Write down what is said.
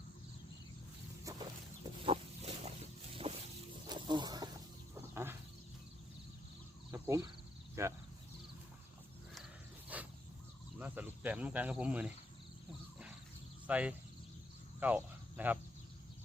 โอ้ อะ ครับผมจะ มาสรุปแต้มน้ำกันครับผมมือนี่ ใส่ เก้านะครับ